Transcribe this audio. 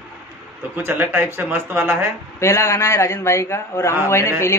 तो कुछ अलग टाइप से मस्त वाला है। पहला गाना है राजेंद्र भाई का और रामू भाई ने पहली।